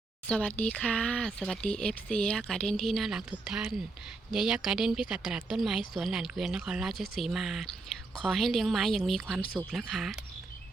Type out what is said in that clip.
สวัสดีค่ะ สวัสดี FC ยาการ์เด้นที่น่ารักทุกท่านยายาการ์เด้นพิกัดตลาดต้นไม้สวนด่านเกวียนนครราชสีมา ขอให้เลี้ยงไม้อย่างมีความสุขนะคะ